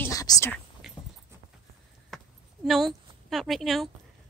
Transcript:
Lobster. No, not right now.